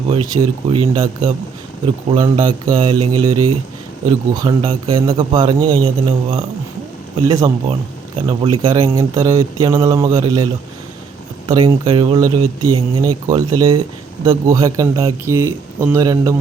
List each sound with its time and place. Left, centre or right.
0.1 s a man's voice: centre
3.1 s speech: right
4.4 s a man's voice: centre
11.4 s a man's voice: centre